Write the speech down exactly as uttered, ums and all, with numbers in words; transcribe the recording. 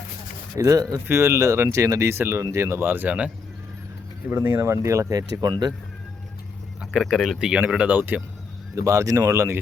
ഇത് ഫ്യൂവലിൽ റൺ ചെയ്യുന്ന, ഡീസലിൽ റൺ ചെയ്യുന്ന ബാർജാണ്. ഇവിടെ നിന്ന് ഇങ്ങനെ വണ്ടികളൊക്കെ കയറ്റിക്കൊണ്ട് അക്കരക്കരയിൽ എത്തിക്കുകയാണ് ഇവരുടെ ദൗത്യം. ഇത് ബാർജിന് മുകളിലാണ്.